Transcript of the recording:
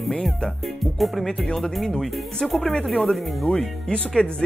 Aumenta, o comprimento de onda diminui. Se o comprimento de onda diminui, isso quer dizer